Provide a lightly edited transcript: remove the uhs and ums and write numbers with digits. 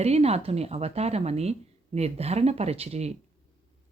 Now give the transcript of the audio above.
బదరీనాథుని అవతారమని నిర్ధారణపరచిరి.